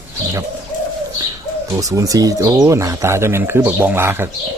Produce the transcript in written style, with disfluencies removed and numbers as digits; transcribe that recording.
นี่ครับ ตัว 04 โอ้ หน้าตาจะแม่นคือบักบองหลาครับ